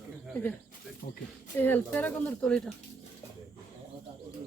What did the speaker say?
Okay. ഈ ഹെൽപ്പറൊക്കെ ഒന്ന് എടുത്തോളിട്ടാ.